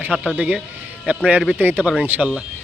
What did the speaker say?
7টার দিকে আপনার এর ভিতরে নিতে পারবেন ইনশাল্লাহ।